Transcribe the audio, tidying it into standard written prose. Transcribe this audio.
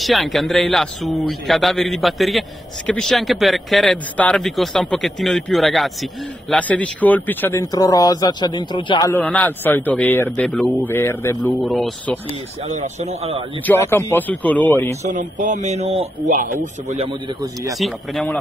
Anche andrei là sui cadaveri di batterie, si capisce anche perché Red Star vi costa un pochettino di più, ragazzi. La 16 colpi c'ha dentro rosa, c'ha dentro giallo, non ha il solito verde, blu, verde, blu, rosso. Sì, allora gioca un po' sui colori. Sono un po' meno wow, se vogliamo dire così. Eccola, prendiamo la